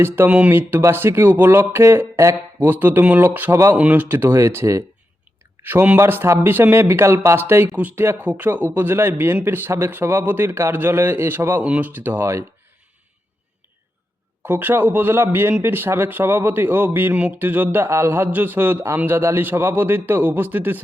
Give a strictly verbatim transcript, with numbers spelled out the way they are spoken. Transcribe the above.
তম মৃত্যুবার্ষিকী উপলক্ষে এক প্রস্তুতিমূলক সভা অনুষ্ঠিত হয়েছে। সোমবার ছাব্বিশে মে বিকাল পাঁচটায় কুষ্টিয়া খোকসা উপজেলায় বিএনপির সাবেক সভাপতির কার্যালয়ে এ সভা অনুষ্ঠিত হয়। খোকসা উপজেলা বিএনপির সাবেক সভাপতি ও বীর মুক্তিযোদ্ধা আলহাজ্ব সৈয়দ আমজাদ আলী সভাপতিত্বে উপস্থিত।